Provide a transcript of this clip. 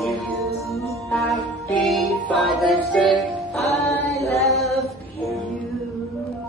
You. Happy Father's Day, I love you.